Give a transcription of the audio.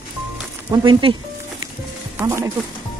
120. Tama na ito.